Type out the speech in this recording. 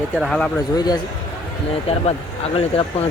અત્યારે હાલ આપણે જોઈ રહ્યા છીએ અને ત્યારબાદ આગળની તરફ પણ.